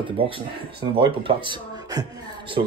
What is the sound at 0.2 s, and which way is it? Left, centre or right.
Speech, centre.